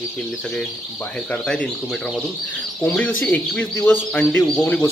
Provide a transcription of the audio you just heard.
हे पिल्ले सगळे बाहेर काढतायत इन्क्युबेटरमधून. कोंबडी जशी 21 दिवस अंडी उबवणी.